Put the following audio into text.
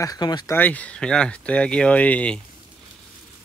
¿Cómo estáis? Mirad, estoy aquí hoy.